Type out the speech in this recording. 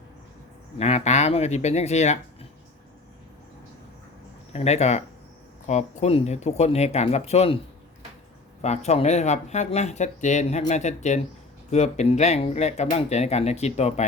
หน้าตามันก็สิเป็นจังซี่ละ จังใดก็ ขอบคุณทุกคนในการรับชม ฝากช่องด้วยนะครับฮักนะชัดเจนฮักนะชัดเจน เพื่อเป็นแรงและกำลังใจในการในคลิปต่อไป